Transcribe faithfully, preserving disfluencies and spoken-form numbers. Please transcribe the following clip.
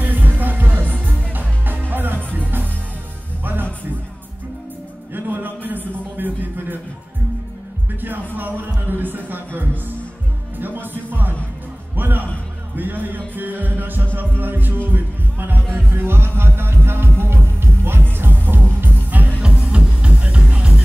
Second verse. Balance it. Balance it. You know, long minutes my mobile people there. Me can't forward and I do the second verse. You must be mad. Hold on. We are here for your head and shut up fly through it. Man, I make me walk at that time. What's up? I don't. Anytime.